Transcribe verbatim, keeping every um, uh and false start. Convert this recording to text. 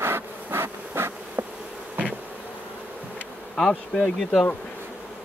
Absperrgitter.